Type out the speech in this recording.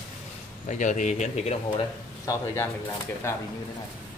Bây giờ thì hiển thị cái đồng hồ đây. Sau thời gian mình làm kiểm tra thì như thế này.